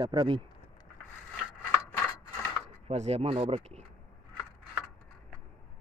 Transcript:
Dá pra mim fazer a manobra aqui.